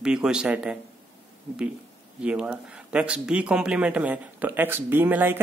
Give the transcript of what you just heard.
B कोई set है B, ये वाला, तो x B complement में है तो एक्स बी में लाई।